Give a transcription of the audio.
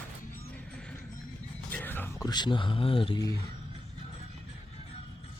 Jai Ramakrishna Hari.